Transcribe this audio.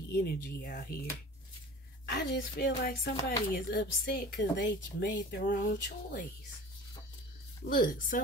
Energy out here. I just feel like somebody is upset because they made the wrong choice. Look, some.